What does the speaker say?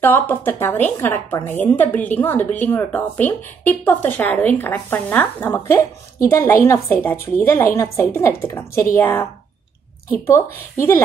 Top of the டவரையும் connect பண்ணணும். எந்த பில்டிங்கும் அந்த பில்டிங்கோட டாப்பையும் tip of the ஷேடோவையும் connect பண்ணால் நமக்கு இதை line of side, actually இதை லைன் ஆஃப் சைட்டுன்னு எடுத்துக்கணும். சரியா? இப்போது இது.